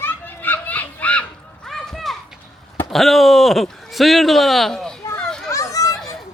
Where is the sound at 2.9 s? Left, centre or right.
Centre.